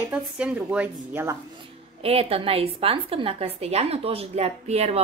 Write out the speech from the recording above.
Это совсем другое дело. Это на испанском, на кастельяно, тоже для первого.